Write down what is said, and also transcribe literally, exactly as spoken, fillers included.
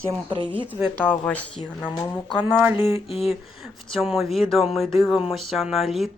Всім привіт, вітаю вас всіх на моєму каналі, і в цьому відео ми дивимося на літо.